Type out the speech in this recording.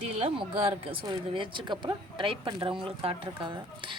முகா இருக்குது. ஸோ இது விரிச்சதுக்கப்புறம் ட்ரை பண்ணுறேன் உங்களுக்கு காட்டுறதுக்காக.